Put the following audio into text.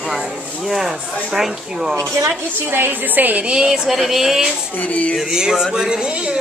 Right. Yes. Thank you all. Can I get you ladies to say it is what it is? It is what it is.